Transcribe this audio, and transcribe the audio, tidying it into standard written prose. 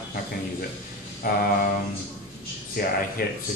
Not gonna use it. So yeah, I hit, so.